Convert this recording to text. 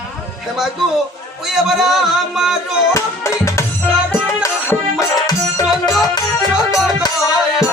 হেমা গো, ওই আবার আমার।